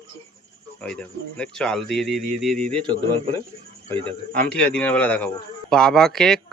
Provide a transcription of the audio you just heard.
ওই দেখো, দেখছো, আলু দিয়ে দিয়ে দিয়ে দিয়ে দিয়ে দিয়ে 14 বার করে। ওই দেখো, আমি ঠিক আছে দিনের বেলা দেখাবো বাবাকে।